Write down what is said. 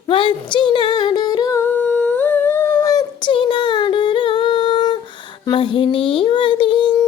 వచ్చినాడురో వచ్చినాడురో మహిని.